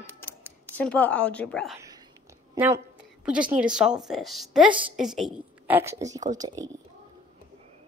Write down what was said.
Simple algebra. Now, we just need to solve this. This is 80. X is equal to 80.